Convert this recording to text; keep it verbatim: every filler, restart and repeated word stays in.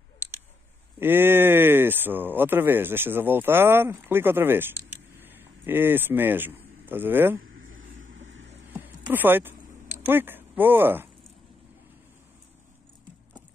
Isso. Outra vez. Deixas a voltar. Clica outra vez. Isso mesmo. Estás a ver? Perfeito. Clique. Boa.